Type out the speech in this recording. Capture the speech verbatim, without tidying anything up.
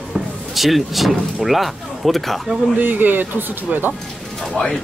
질, 진, 몰라? 보드카. 야, 근데 이게 도수 두 배다?